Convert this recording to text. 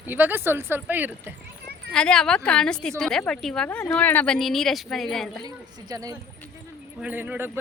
ಇವಾಗ ಸ್ವಲ್ಪ ಸ್ವಲ್ಪ ಇರುತ್ತೆ. ಅದೇ ಅವಾಗ ಕಾಣಿಸ್ತಿತ್ತು, ಬಟ್ ಇವಾಗ ನೋಡೋಣ ಬನ್ನಿ ನೀರು ಎಷ್ಟು ಬಂದಿದೆ ಅಂತ. ಜನ ಇಲ್ಲ. ಒಳ್ಳೆ ನೋಡಕ್.